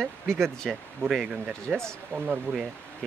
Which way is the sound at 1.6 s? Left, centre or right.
Centre.